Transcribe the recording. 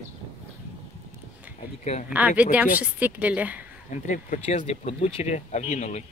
Adică vedem și sticlele. Întreg proces de producere a vinului.